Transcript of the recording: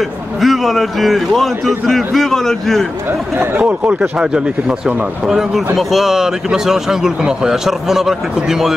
Viva l'Algérie، 1 2 3، viva l'Algérie. قول كاش حاجة l'équipe nationale. نقول لكم أخويا، l'équipe nationale، واش نقول لكم أخويا، شرفونا برك في ال Coupe du monde.